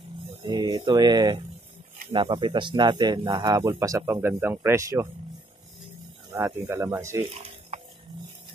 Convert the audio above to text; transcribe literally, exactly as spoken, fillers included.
Eh, ito eh, napapitas natin, nahabol pa sa panggandang presyo ang ating kalamansi.